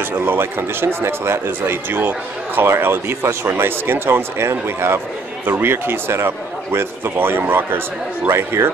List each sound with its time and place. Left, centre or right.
0.2 s speech: right